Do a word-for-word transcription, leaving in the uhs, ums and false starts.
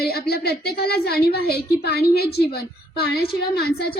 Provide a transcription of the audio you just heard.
आपल्या प्रत्येकाला जाणीव आहे की पाणी हे जीवन. पाण्याशिवाय माणसाच्या.